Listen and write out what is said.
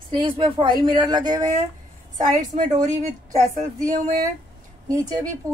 Sleeves में foil mirror लगे हुए हैं, साइड्स में डोरी विद टैसल्स दिए हुए हैं, नीचे भी।